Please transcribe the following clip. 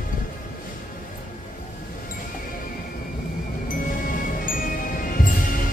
(no speech)